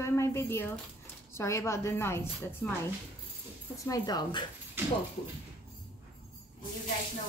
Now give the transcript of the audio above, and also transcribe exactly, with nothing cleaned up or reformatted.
My video. Sorry about the noise. That's my that's my dog, Poku. And you guys know.